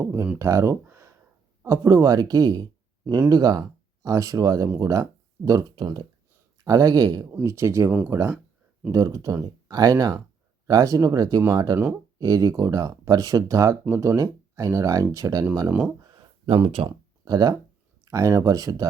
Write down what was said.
వింటారో అప్పుడు వారికి నిండుగా ఆశీర్వాదం కూడా దొరుకుతుంది. అలాగే నిత్య జీవం కూడా దొరుకుతుంది. ఆయన రాసిన ప్రతి మాటను ఏది కూడా పరిశుద్ధాత్మతోనే ఆయన రాయించాడని మనము నమ్ముతాం కదా. ఆయన పరిశుద్ధ.